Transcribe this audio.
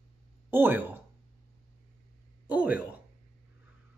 Oil. Oil.